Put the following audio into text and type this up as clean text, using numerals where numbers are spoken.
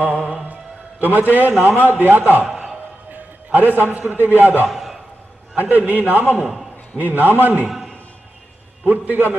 తుమచే నామ ధ్యాత హరే సంస్కృతి వ్యాధ అంటే నీ నామము, నీ నామాన్ని పూర్తిగా.